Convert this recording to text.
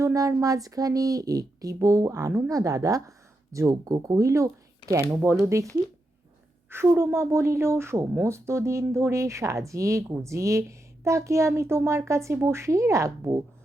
দুজনার মাঝখানে একটি বউ আনো না দাদা। যজ্ঞ কহিল, কেন বলো দেখি? সুরমা বলিল, সমস্ত দিন ধরে সাজিয়ে গুজিয়ে তাকে আমি তোমার কাছে বসিয়ে রাখব।